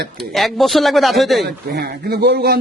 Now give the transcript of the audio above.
এক বছর লাগবে দাঁত হইতে? হ্যাঁ, কিন্তু গরু।